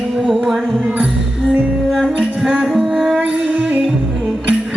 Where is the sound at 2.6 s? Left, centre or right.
Centre.